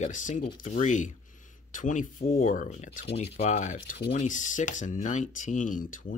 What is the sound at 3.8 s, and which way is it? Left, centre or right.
Speech, left.